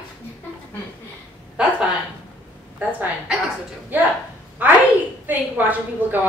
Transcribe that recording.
That's fine. That's fine. I think so too. Yeah. I think watching people go